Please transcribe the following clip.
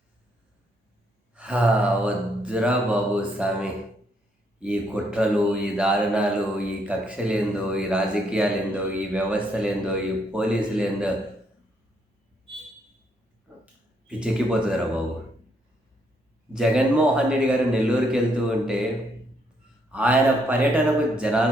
వద్దురా బాబు స్వామి, ఈ కుట్రలు, ఈ దారుణాలు, ఈ కక్షలేందో, ఈ రాజకీయాలేందో, ఈ వ్యవస్థలేందో, ఈ పోలీసులేందో పిచ్చెక్కిపోతుందిరా బాబు. జగన్మోహన్ రెడ్డి గారు నెల్లూరుకి వెళ్తూ ఉంటే ఆయన పర్యటనకు జనాలు.